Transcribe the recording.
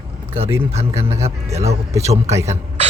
ก็ลิ้นพันกันนะครับ เดี๋ยวเราไปชมไก่กัน